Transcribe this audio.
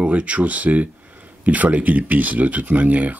Au rez-de-chaussée, il fallait qu'il pisse de toute manière.